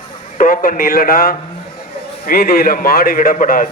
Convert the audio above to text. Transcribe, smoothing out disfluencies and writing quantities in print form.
Token இல்லைன்னா வீதியில மாடு விடப்படாது.